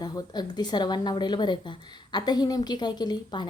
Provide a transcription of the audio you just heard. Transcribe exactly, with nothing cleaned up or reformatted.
आहोत. अगदी सर्वांना आवडेल बरं का. आता ही नेमकी काय केली, पाण्या.